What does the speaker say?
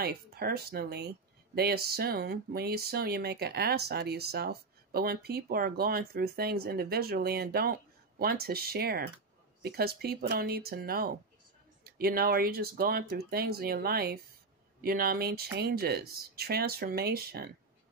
Life personally, they assume, when you assume, you make an ass out of yourself. But when people are going through things individually and don't want to share, because people don't need to know, or you're just going through things in your life, you know what I mean? Changes, transformation.